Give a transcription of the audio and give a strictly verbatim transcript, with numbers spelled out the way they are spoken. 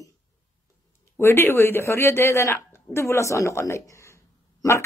Way dhici weyday, xorriyaddeedana dib ula soo noqonay. Marka.